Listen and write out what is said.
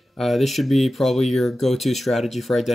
This should be probably your go-to strategy for identifying.